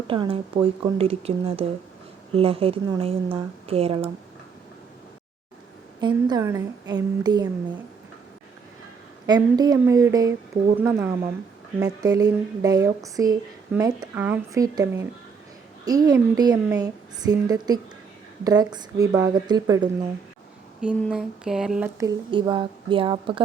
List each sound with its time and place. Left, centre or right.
0.1 s speech: right
6.0 s a woman's voice: centre
9.2 s a woman's voice: centre
21.0 s speech: centre
21.9 s speech: centre